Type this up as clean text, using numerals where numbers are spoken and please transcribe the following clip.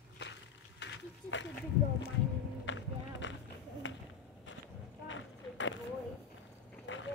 He's just a big old mining down. Boy.